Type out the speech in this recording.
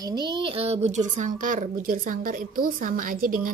Ini bujur sangkar. Bujur sangkar itu sama aja dengan